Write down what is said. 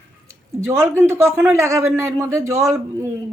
জল কিন্তু কখনোই লাগাবেন না এর মধ্যে, জল।